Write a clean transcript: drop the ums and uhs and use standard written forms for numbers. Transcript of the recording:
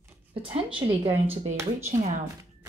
Potentially going to be reaching out.